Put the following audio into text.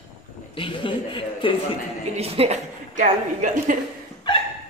Cái đi mẹ, càng bị gận.